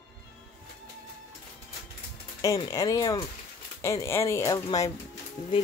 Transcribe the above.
In any of my videos.